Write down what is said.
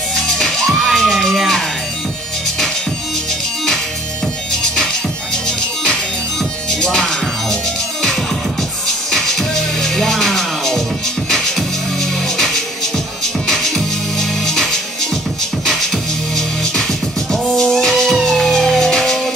Ай-яй-яй. Вау. Вау.